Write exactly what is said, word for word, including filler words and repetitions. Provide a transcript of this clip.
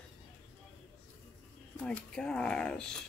My gosh.